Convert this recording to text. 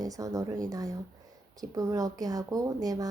너를 인하여 기쁨을 얻게 하고 내